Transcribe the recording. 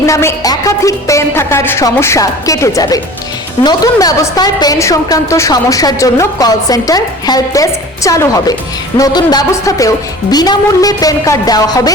নামে একাধিক প্যান থাকার সমস্যা কেটে যাবে। নতুন ব্যবস্থায় প্যান সংক্রান্ত সমস্যার জন্য call centre, help desk চালু হবে। নতুন ব্যবস্থাতেও বিনামূল্যে প্যান কার্ড দেওয়া হবে।